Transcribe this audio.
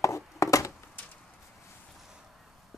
(no speech)